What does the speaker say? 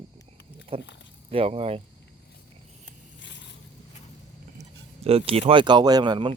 ท่านเลี้ยวง่าย เออ กรีดฮอยเก่าไว้ทำนั้นมัน